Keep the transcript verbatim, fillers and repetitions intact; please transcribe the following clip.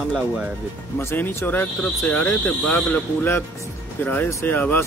मामला हुआ है अभी? मसेनी चौराहे की तरफ से आ रहे थे, बाग लकूला किराए से आवास।